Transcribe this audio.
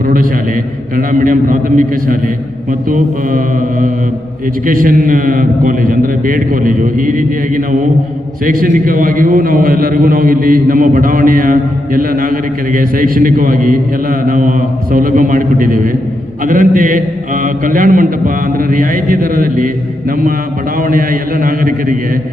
ಪ್ರೌಢಶಾಲೆ, ಕನ್ನಡ ಮೀಡಿಯಂ ಪ್ರಾಥಮಿಕ ಶಾಲೆ ಮತ್ತು ಎಜುಕೇಷನ್ ಕಾಲೇಜ್, ಅಂದರೆ B.Ed college. ಈ ರೀತಿಯಾಗಿ ನಾವು ಶೈಕ್ಷಣಿಕವಾಗಿಯೂ ನಾವು ಎಲ್ಲರಿಗೂ ನಾವು ಇಲ್ಲಿ ನಮ್ಮ ಬಡಾವಣೆಯ ಎಲ್ಲ ನಾಗರಿಕರಿಗೆ ಶೈಕ್ಷಣಿಕವಾಗಿ ಎಲ್ಲ ನಾವು ಸೌಲಭ್ಯ ಮಾಡಿಕೊಟ್ಟಿದ್ದೇವೆ. ಅದರಂತೆ ಕಲ್ಯಾಣ ಮಂಟಪ, ಅಂದರೆ ರಿಯಾಯಿತಿ ದರದಲ್ಲಿ ನಮ್ಮ ಬಡಾವಣೆಯ ಎಲ್ಲ ನಾಗರಿಕರಿಗೆ.